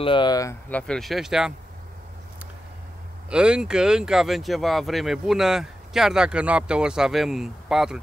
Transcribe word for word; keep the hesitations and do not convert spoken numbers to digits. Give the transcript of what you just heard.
La fel și ăștia. Încă, încă avem ceva vreme bună, chiar dacă noaptea o să avem patru.